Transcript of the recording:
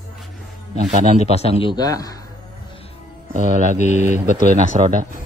Yang kanan dipasang juga, lagi betulin as roda.